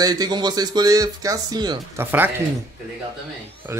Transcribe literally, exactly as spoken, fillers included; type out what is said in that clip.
Aí tem como você escolher ficar assim, ó. Tá fraquinho. É, fica legal também. Tá.